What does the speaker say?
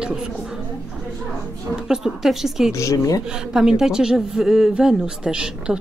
Etrusków. Po prostu te wszystkie... W Rzymie? Pamiętajcie, że w Wenus też, to